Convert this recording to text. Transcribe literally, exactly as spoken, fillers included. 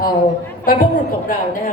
บรรพบุรุษของเรานะคะ